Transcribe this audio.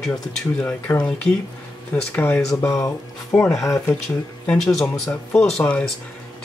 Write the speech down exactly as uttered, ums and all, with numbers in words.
Of the two that I currently keep. This guy is about four and a half inches, inches, almost at full size.